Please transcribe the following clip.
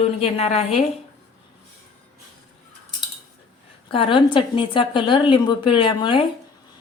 घेणार आहे, कारण चटणीचा कलर लिंबू पिळल्यामुळे.